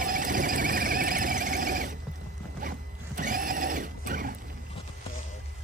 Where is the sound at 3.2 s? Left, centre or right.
Right.